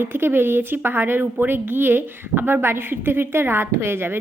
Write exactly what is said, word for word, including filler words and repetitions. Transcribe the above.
থেকে বেরিয়েছি, পাহাড়ের উপরে গিয়ে আবার বাড়ি ফিরতে ফিরতে রাত হয়ে যাবে।